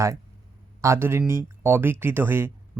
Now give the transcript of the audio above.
আদরিণী অবিকৃত হয়ে।